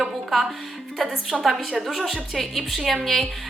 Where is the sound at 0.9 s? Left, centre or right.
Centre.